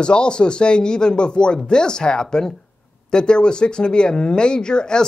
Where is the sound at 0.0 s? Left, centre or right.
Left.